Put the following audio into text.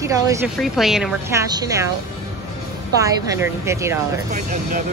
$50 of free play in, and we're cashing out $550.